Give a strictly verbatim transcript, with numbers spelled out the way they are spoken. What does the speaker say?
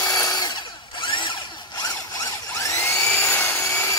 (no speech)